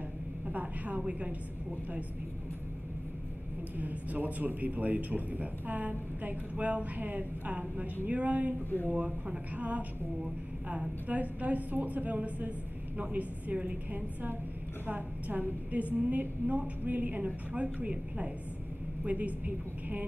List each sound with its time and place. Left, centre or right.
0.5 s a man's voice: right
3.7 s a man's voice: right
8.6 s speech: left
9.6 s a man's voice: right
14.9 s a man's voice: right